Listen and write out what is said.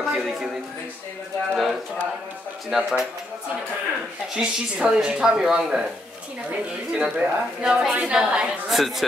Kili kili. No. Tinapay. She's telling, she taught me wrong then. Tinapay. Tinapay? No, it's tinapay.